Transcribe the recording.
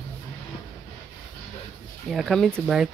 We are coming to buy.